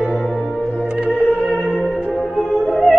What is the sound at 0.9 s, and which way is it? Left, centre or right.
Music, right.